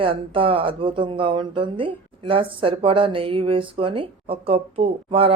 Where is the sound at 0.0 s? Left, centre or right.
Right.